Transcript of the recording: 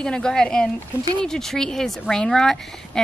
I'm gonna go ahead and continue to treat his Rainrot.